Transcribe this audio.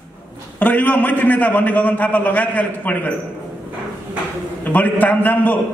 र युवा मैत्री नेता भन्ने गगन थापा लगायतकाले टिप्पणी गरे। बढी तामझाम भयो।